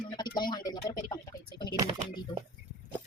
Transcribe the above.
Napatit lang yung handle niya, pero pwede pang itakip. So, ipamigay din natin dito.